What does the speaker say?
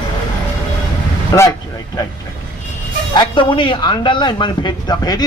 Right, একদম উনি underline, মানে ভেরি।